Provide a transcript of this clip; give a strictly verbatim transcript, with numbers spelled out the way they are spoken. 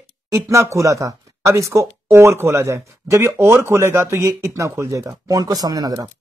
इतना खुला था, अब इसको और खोला जाए, जब ये और खोलेगा तो ये इतना खुल जाएगा। पॉइंट को समझना जरा।